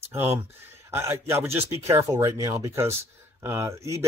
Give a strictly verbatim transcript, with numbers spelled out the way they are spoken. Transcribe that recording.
Um, I, I, I would just be careful right now because uh, eBay.